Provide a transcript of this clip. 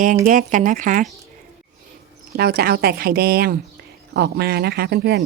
งแยกกันนะคะ เราจะเอาแต่ไข่แดง ออกมานะคะเพื่อนๆ